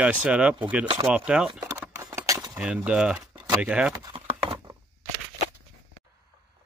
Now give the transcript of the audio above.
Guy set up, we'll get it swapped out and make it happen.